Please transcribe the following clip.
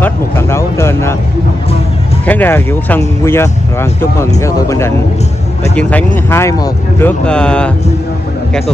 Hết một trận đấu trên khán đài của sân Quy Nhơn. Rồi chúc mừng các cầu thủ Bình Định đã chiến thắng 2-1 trước các cầu.